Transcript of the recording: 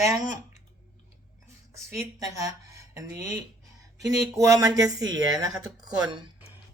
ง ฟิตนะคะ อันนี้ พี่นีกลัวมันจะเสียนะคะทุกคน